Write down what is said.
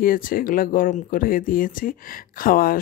গিয়েছে, এগুলো গরম করে দিয়েছি, খাওয়া।